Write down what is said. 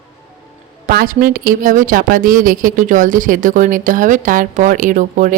5 minute এইভাবে চাপা দিয়ে রেখে একটু জল দিয়ে সেদ্ধ করে নিতে হবে। তারপর এর ওপরে